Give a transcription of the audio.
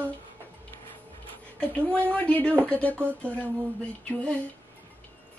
Kata ong'weng'o diedo kata koth oramo be chwe.